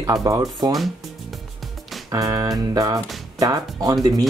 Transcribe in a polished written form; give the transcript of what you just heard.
About phone and tap on the Mi.